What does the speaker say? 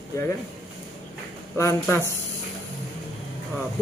Ya kan? Lantas.